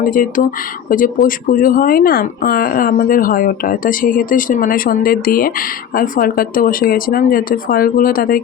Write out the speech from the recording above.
যেহেতু ওই যে পৌষ পুজো হয় না, আর আমাদের হয় ওটা, তা সেই ক্ষেত্রে মানে সন্ধে দিয়ে আর ফল কাটতে বসে গেছিলাম, যাতে ফলগুলো তাদের।